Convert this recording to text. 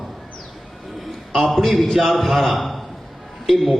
આપણી વિચારધારા એ.